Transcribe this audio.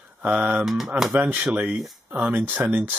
And eventually I'm intending